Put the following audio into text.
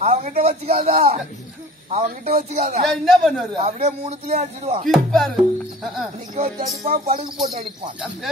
அவங்கிட்ட வச்சுக்காத, அவங்கிட்ட வச்சுக்காத. என்ன பண்ணுவாரு? அப்படியே மூணுத்துலயே அடிச்சிடுவான். கிழிப்பாரு. நிக்க வச்சு அடிப்பான், படுக்கு போட்டு அடிப்பான்.